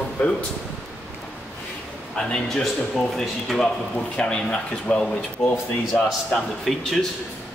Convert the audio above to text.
Boot. And then just above this you do have the wood carrying rack as well, which both these are standard features.